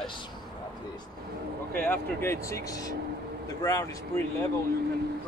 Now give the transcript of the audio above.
At least. Okay, after gate 6, the ground is pretty level. You can